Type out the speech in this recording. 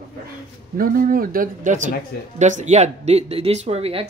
No. That's an exit. That's, yeah. This is where we exit.